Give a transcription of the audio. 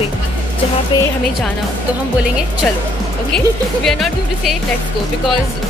जहाँ पे हमें जाना हो तो हम बोलेंगे चलो। Okay, we are not going to say let's go because.